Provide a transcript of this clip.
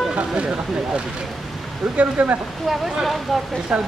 रुके रुके मैं। Whoever's not got.